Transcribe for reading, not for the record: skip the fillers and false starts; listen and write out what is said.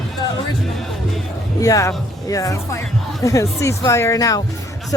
The original goal. Yeah. Ceasefire. Ceasefire now. So.